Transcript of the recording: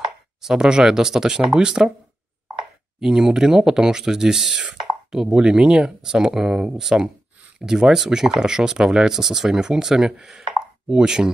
Соображает достаточно быстро. И не мудрено, потому что здесь более-менее сам девайс очень хорошо справляется со своими функциями. Очень.